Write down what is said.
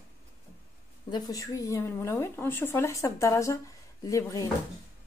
نضيفو شوية من الملون ونشوفوا على حسب الدرجة اللي بغينا.